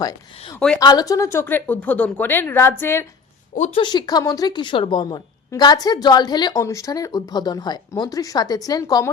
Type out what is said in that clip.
হয়। ওই আলোচনা চক্রের উদ্বোধন করেন রাজ্যের উচ্চশিক্ষামন্ত্রী কিশোর বর্মন। গাছে জল ঢেলে অনুষ্ঠানের উদ্বোধন হয়। মন্ত্রীর সাথে ছিলেন।